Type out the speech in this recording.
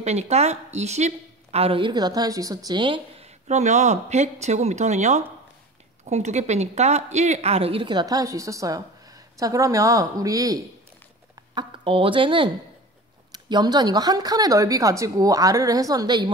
빼니까 20아르 이렇게 나타낼 수 있었지. 그러면 100제곱미터는요. 공 두 개 빼니까 1아르 이렇게 나타낼 수 있었어요. 자, 그러면 우리 어제는 염전 이거 한 칸의 넓이 가지고 아르를 했었는데.